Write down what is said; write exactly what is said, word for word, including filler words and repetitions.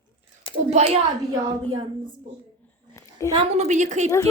O bayağı bir yağlı yalnız bu. Ben bunu bir yıkayıp.